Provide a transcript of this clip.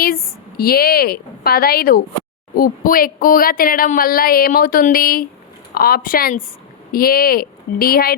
Is A 15. ఉప్పు ఎక్కువగా తినడం వల్ల ఏమవుతుంది? Options: A.